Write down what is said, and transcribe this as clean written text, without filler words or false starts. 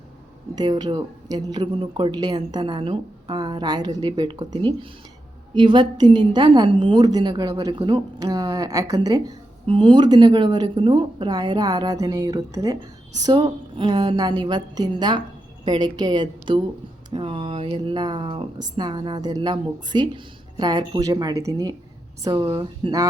ದೇವರು ಎಲ್ರಿಗೂ ಕೊಡಲಿ ಅಂತ ನಾನು ರಾಯರಲ್ಲಿ ಬೇಡ್ಕೊತೀನಿ. ಇವತ್ತಿನಿಂದ ನಾನು 3 ದಿನಗಳವರೆಗೂ, ಯಾಕಂದರೆ 3 ದಿನಗಳವರೆಗೂ ರಾಯರ ಆರಾಧನೆ ಇರುತ್ತದೆ. ಸೊ ನಾನು ಇವತ್ತಿಂದ ಬೆಳಗ್ಗೆ ಎದ್ದು ಎಲ್ಲ ಸ್ನಾನ ಅದೆಲ್ಲ ಮುಗಿಸಿ ರಾಯರ ಪೂಜೆ ಮಾಡಿದ್ದೀನಿ. ಸೊ.